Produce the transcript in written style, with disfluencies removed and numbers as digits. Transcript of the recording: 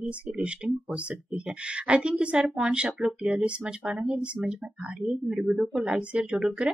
इसकी लिस्टिंग हो सकती है। I think ये सारे पॉइंट्स आप लोग क्लियरली समझ पा रहे हैं। यदि समझ में आ रही है तो मेरे वीडियो को लाइक शेयर जरूर करें।